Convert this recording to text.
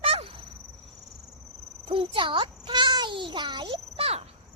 동점 가위가위보.